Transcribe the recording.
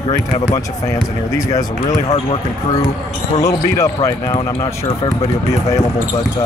Great to have a bunch of fans in here. These guys are really hard-working crew. We're a little beat up right now, and I'm not sure if everybody will be available, but